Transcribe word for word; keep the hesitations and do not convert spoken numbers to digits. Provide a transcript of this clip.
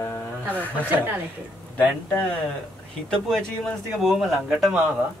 තව කොච්චර කාලයක් යයිද? දැන්ට හිතපු ඇචීව්මන්ට්ස් ටික බොහොම ළඟටම ආවා.